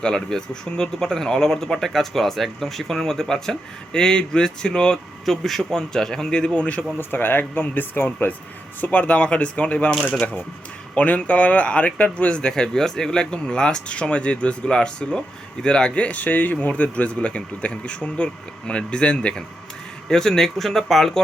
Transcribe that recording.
Colour বিয়ার্স, খুব সুন্দর দুপাট্টা দেখেন, অল ওভার দুপাট্টায় কাজ করা আছে, একদম শিফনের মধ্যে পাচ্ছেন। এই ড্রেস ছিল 2450, এখন দিয়ে দিব 1950 টাকা, একদম discount price, super ধামাকা ডিসকাউন্ট। এবার আমরা এটা দেখাবো অনিয়ন কালারের আরেকটা ড্রেস দেখাই বিয়ার্স। এগুলো একদম লাস্ট সময় যে ড্রেসগুলো আসছিল ঈদের আগে, সেই মুহূর্তের ড্রেসগুলো কিন্তু দেখেন কি সুন্দর, মানে ডিজাইন দেখেন। এই হচ্ছে নেক পোর্শনটা পার্ল করা।